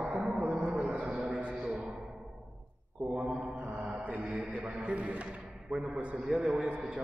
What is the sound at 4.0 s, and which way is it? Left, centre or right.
A man's voice, right.